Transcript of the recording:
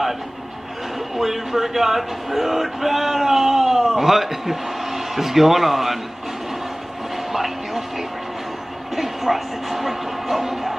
We forgot Food Battle! What is going on? My new favorite food, pink frosted sprinkled donut.